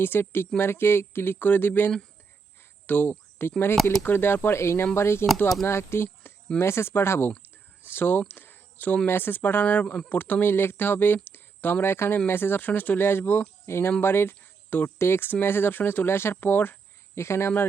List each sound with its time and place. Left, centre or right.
0.0 s speech: left
2.8 s a sound: left
4.0 s speech: left
8.3 s a sound: left
9.0 s speech: left
9.8 s speech: centre
10.1 s speech: left
13.7 s speech: left
17.2 s speech: left